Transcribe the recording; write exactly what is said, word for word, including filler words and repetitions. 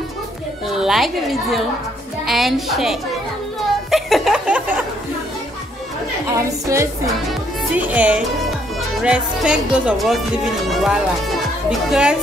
Like the video and share. I'm sweating. See, eh, respect those of us living in Douala because.